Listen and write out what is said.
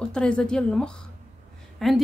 وطريزه ديال المخ. عندي.